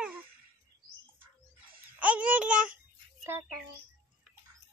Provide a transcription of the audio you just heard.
Tata.